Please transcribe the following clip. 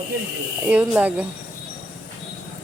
એવું લાગે.